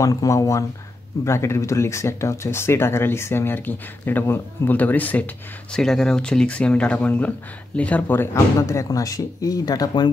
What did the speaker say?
1, 1 ব্র্যাকেটের ভিতরে লিখছি, একটা হচ্ছে সেট আকারে লিখছি আমি আর কি, যেটা বলতে পারি সেট আকারে হচ্ছে লিখছি আমি ডাটা পয়েন্টগুলো। লেখার পরে আপনাদের এখন আসি এই ডাটা পয়েন্ট।